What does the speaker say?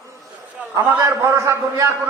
আমাদের ভরসা দুনিয়ার কোন।